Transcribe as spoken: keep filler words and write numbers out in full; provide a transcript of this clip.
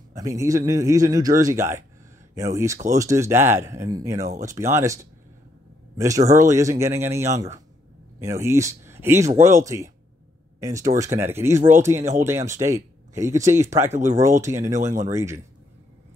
I mean, he's a new he's a New Jersey guy. You know, he's close to his dad. And, you know, let's be honest, Mister Hurley isn't getting any younger. You know, he's he's royalty in Storrs, Connecticut. He's royalty in the whole damn state. Okay, you could say he's practically royalty in the New England region.